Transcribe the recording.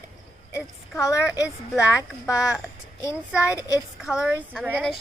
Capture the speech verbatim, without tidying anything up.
Its color is black, but inside its color is red. I'm gonna.